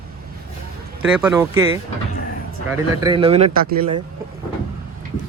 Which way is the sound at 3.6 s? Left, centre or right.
Right.